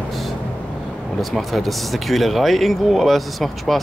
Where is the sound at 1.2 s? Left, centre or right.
Centre.